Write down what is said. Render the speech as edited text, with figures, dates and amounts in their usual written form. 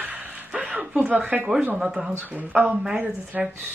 Voelt wel gek hoor, zo'n natte handschoen. Oh meiden, het ruikt.